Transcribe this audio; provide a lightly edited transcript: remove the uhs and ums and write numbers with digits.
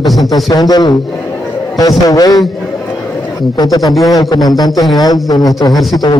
Representación del PSV, se encuentra también el comandante general de nuestro ejército.